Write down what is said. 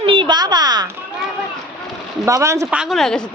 নি বাবা, বাবা আনছে, পাগল হয়ে গেছে।